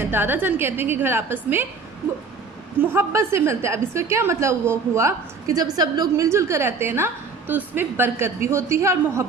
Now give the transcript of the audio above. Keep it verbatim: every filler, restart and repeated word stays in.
दादा जान कहते हैं कि घर आपस में मोहब्बत से मिलते हैं। अब इसका क्या मतलब वो हुआ कि जब सब लोग मिलजुल कर रहते हैं ना, तो उसमें बरकत भी होती है और मोहब्बत।